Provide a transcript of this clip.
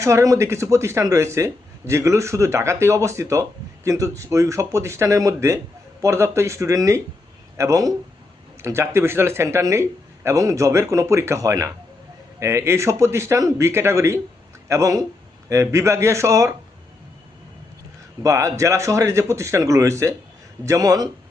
শহরের মধ্যে কিছু প্রতিষ্ঠান রয়েছে যেগুলো শুধু ঢাকাতেই অবস্থিত, কিন্তু ওই সব প্রতিষ্ঠানের মধ্যে পর্যাপ্ত স্টুডেন্ট নেই এবং জাতীয় বিশ্ববিদ্যালয়ের সেন্টার নেই এবং জবের কোনো পরীক্ষা হয় না। এইসব প্রতিষ্ঠান বি ক্যাটাগরি। এবং বিভাগীয় শহর বা জেলা শহরের যে প্রতিষ্ঠানগুলো রয়েছে, যেমন